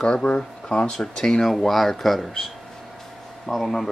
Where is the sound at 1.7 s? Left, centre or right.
Centre.